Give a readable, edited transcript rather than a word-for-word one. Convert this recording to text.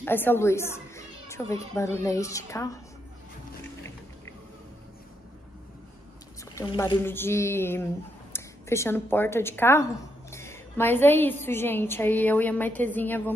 Essa luz. Deixa eu ver que barulho é este carro. Escutei um barulho de fechando porta de carro. Mas é isso, gente. Aí eu e a Maitezinha vamos.